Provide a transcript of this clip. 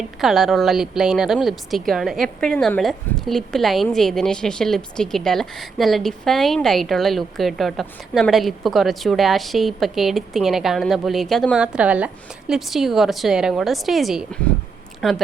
കളറുള്ള ലിപ് ലൈനറും ലിപ്സ്റ്റിക്കുമാണ്. എപ്പോഴും നമ്മൾ ലിപ്പ് ലൈൻ ചെയ്തതിന് ശേഷം ലിപ്സ്റ്റിക്ക് ഇട്ടാൽ നല്ല ഡിഫൈൻഡ് ആയിട്ടുള്ള ലുക്ക് കിട്ടും കേട്ടോ. നമ്മുടെ ലിപ്പ് കുറച്ചുകൂടെ ആ ഷേപ്പൊക്കെ എടുത്തിങ്ങനെ കാണുന്ന പോലെ ഇരിക്കും. അത് മാത്രമല്ല ലിപ്സ്റ്റിക്ക് കുറച്ച് നേരം കൂടെ സ്റ്റേ ചെയ്യും. അപ്പോൾ